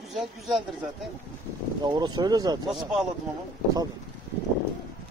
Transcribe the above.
Güzel güzeldir zaten. Ya orası öyle zaten. Nasıl bağladım ama? Tabii.